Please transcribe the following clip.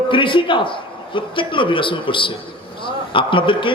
কৃষিকাজ প্রত্যেক নবী রাসূল করছে। আপনাদেরকে।